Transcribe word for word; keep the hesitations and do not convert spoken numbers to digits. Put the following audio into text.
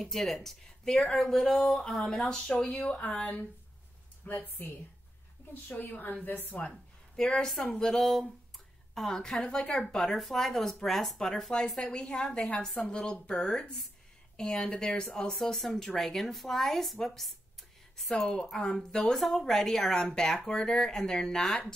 Didn't. There are little, um, and I'll show you on, let's see, I can show you on this one. There are some little, uh, kind of like our butterfly, those brass butterflies that we have. They have some little birds, and there's also some dragonflies. Whoops. So, um, those already are on back order, and they're not